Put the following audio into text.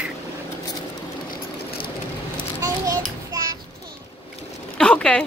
I hit trash can. Okay.